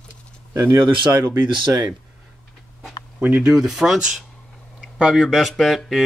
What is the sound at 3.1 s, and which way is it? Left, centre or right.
Speech, right.